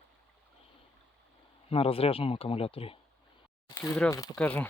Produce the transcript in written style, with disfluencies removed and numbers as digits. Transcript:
На розрядженому акумуляторі. Відразу покажу.